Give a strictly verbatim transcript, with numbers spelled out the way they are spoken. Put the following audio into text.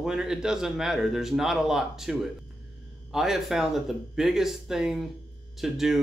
Winter, it doesn't matter. There's not a lot to it. I have found that the biggest thing to do